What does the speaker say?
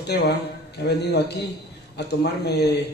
Esteban, que ha venido aquí a tomarme.